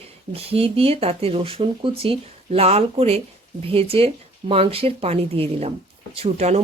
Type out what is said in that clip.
ঘি দিয়ে তাতে রসুন কুচি লাল করে ভেজে মাংসের পানি দিয়ে দিলাম। ছুটানো।